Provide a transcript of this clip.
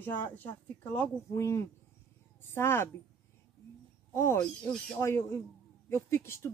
Já fica logo ruim, sabe? Olha, eu fico estudando.